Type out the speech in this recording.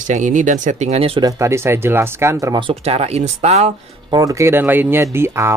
Yang ini dan settingannya sudah tadi saya jelaskan, termasuk cara install Prodke dan lainnya di